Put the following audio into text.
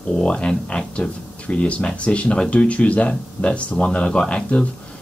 Or an active 3ds Max session. If I do choose that, that's the one that I got active.